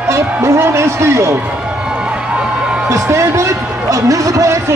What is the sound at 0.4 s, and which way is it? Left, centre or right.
A man's voice, right.